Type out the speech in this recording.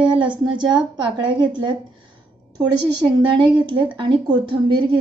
ह्या लसणाच्या पाकळ्या घेतल्यात, थोडेसे शेंगदाणे घेतलेत आणि कोथिंबीर.